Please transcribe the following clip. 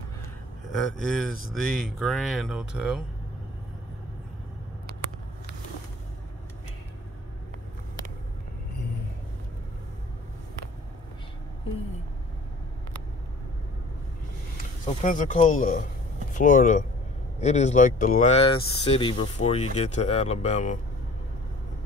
That is the Grand Hotel. So Pensacola, Florida, it is like the last city before you get to Alabama.